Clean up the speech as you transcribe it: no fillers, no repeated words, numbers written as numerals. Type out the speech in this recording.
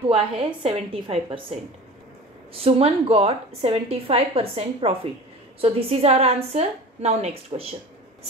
हुआ है 75%। Suman got 75% profit. So this is our answer. Now next question.